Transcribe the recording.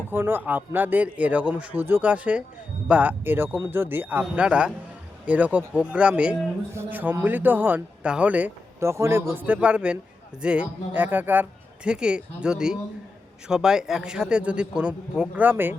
কখনো আপনাদের এরকম সুযোগ আসে বা এরকম যদি আপনারা এরকম প্রোগ্রামে সম্মিলিত হন, তাহলে তখনই বুঝতে পারবেন যে একাকার থেকে যদি সবাই একসাথে যদি কোনো প্রোগ্রামে।